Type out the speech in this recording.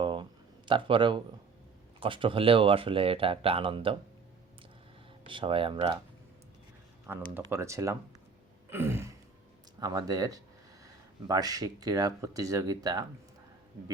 তারপরেও কষ্ট হলেও আসলে এটা একটা আনন্দ, সবাই আমরা আনন্দ করেছিলাম। আমাদের বার্ষিক ক্রীড়া প্রতিযোগিতা।